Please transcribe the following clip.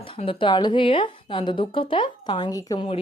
அந்த அழுகையை, அந்த துக்கத்தை தாங்கிக்க முடியும்.